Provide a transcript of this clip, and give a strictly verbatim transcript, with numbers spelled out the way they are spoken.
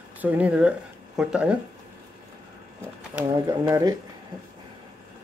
So ini adalah kotaknya. Uh, agak menarik.